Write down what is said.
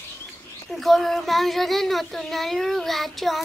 গরুর মাংস দিয়ে নতুন আলুর ঘাটি।